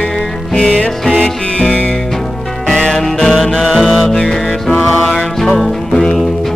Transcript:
Kisses you and another's arms hold me.